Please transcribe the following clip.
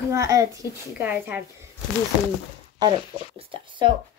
I'm gonna teach you guys how to do some other folding stuff. So.